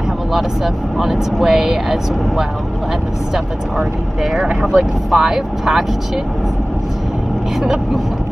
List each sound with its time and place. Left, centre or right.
1.1 s speech: centre
3.7 s speech: centre
4.4 s speech: right
4.7 s speech: centre